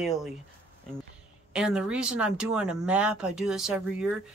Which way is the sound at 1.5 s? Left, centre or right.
Centre.